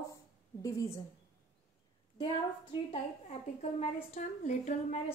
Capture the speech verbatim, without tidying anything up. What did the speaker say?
Division. They are of three types: apical meristem, lateral meristem.